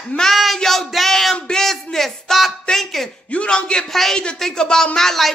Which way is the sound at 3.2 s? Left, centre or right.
Left.